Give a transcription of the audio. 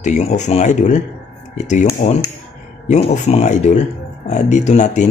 Ito yung off mga idol. Ito yung on. Yung off mga idol, dito natin.